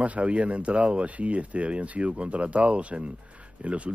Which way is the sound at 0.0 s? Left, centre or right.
Right.